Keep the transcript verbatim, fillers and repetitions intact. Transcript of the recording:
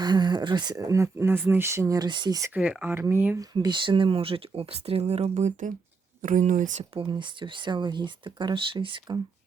Рос- На, на знищення російської армії. Більше не можуть обстріли робити. Руйнується повністю вся логістика рашистська.